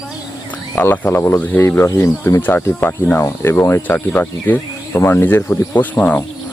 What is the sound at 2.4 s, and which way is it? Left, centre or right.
Speech, left.